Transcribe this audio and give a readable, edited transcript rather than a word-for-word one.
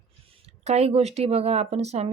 काही गोष्टी बघा आपण स्वामी.